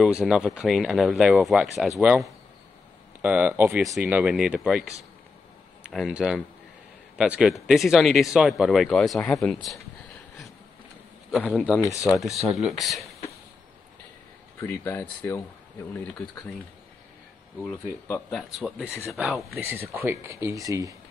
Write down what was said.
Another clean and a layer of wax as well. Obviously nowhere near the brakes, and that's good. This is only this side, by the way, guys. I haven't done this side. This side looks pretty bad still. It will need a good clean, all of it. But that's what this is about. This is a quick, easy.